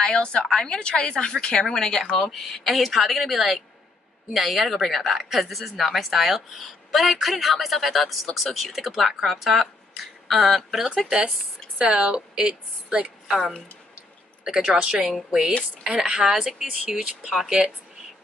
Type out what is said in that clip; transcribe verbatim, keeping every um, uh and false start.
So I'm gonna try these on for Cameron when I get home, and he's probably gonna be like, no, you gotta go bring that back because this is not my style. But I couldn't help myself. I thought this looked so cute, like a black crop top. Um, but it looks like this. So it's like, um, like a drawstring waist, and it has like these huge pockets.